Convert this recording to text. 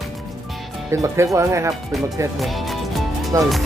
เป็นบักเทิกว่าไงครับ เป็นบักเทิกนี่ น้อง